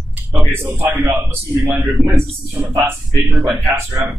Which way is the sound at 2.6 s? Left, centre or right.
Right.